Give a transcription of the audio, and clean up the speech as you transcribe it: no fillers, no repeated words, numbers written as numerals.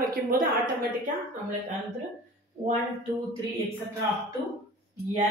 வைக்கும்போது ஆட்டோமேட்டிக்காக நம்மளுக்கு வந்து 1 2 3 etcetera up to n.